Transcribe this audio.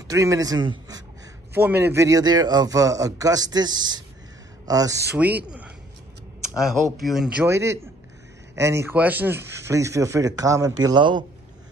3 minutes and 4 minute video there of Augustus Suite. I hope you enjoyed it. Any questions, please feel free to comment below.